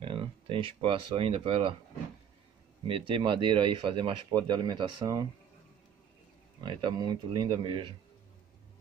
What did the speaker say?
Tem espaço ainda para ela meter madeira aí, fazer mais pote de alimentação. Mas tá muito linda mesmo.